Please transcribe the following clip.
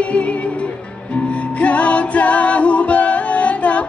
Kau tahu betapa.